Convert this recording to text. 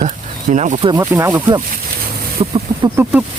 มีน้ำกระเพื่อมครับมีน้ำกระเพื่อม ปึ๊บปึ๊บปึ๊บปึ๊บปึ๊บ